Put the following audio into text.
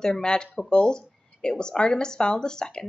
Their magical gold. It was Artemis Fowl II.